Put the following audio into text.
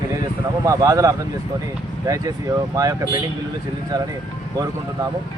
తెలియజేస్తున్నాము. మా బాధలు అర్థం చేసుకొని దయచేసి మా యొక్క పెండింగ్ బిల్లులు చెల్లించాలని కోరుకుంటున్నాము.